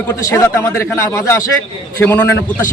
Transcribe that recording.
করতে সে যাতে আমাদের এখানে মাঝে আসে, সে মনোনয়ন প্রত্যাশী।